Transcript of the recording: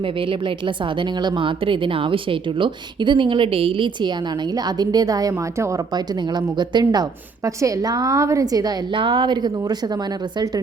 Available ആയിട്ടുള്ള സാധനങ്ങൾ മാത്രമേ ഇതിനാവശ്യമായിട്ടുള്ളൂ. ഇത് നിങ്ങൾ ഡെയിലി ചെയ്യാന്നാണെങ്കിൽ അതിന്റേതായ മാറ്റം ഉറപ്പായിട്ട് നിങ്ങളെ മുഖത്തുണ്ടാവും. പക്ഷേ എല്ലാവരും ചെയ്താൽ എല്ലാവർക്കും 100% റിസൾട്ട്.